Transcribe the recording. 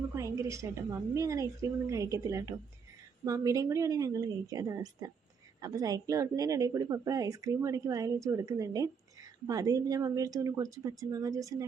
ഭയങ്കര ഇഷ്ടമാണ് കേട്ടോ. മമ്മി അങ്ങനെ ഐസ്ക്രീമൊന്നും കഴിക്കത്തില്ല കേട്ടോ. മമ്മിയുടെയും കൂടി വേണമെങ്കിൽ ഞങ്ങൾ കഴിക്കും, അതാ അവസ്ഥ. അപ്പോൾ സൈക്കിൾ ഓട്ടുന്നതിന്റെ ഇടയിൽ കൂടി പപ്പ ഐസ്ക്രീം ഇടയ്ക്ക് വായിൽ വെച്ച് കൊടുക്കുന്നുണ്ട്. അപ്പോൾ അത് കഴിയുമ്പോൾ ഞാൻ മമ്മിയുടെ അടുത്ത് പറഞ്ഞു കുറച്ച് പച്ചമാങ്ങ ജ്യൂസ്.